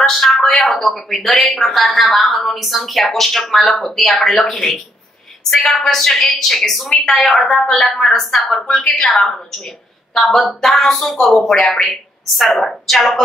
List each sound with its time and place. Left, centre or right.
0.0 s a woman's voice: centre
8.6 s a woman's voice: left; by 13.2 s centre